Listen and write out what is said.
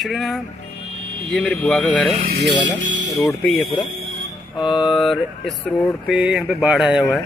Actually ना ये मेरे बुआ का घर है, ये वाला रोड पे ही है पूरा। और इस रोड पे यहाँ पे बाढ़ आया हुआ है।